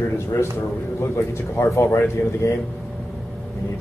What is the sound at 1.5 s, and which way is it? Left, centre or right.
Speech, left.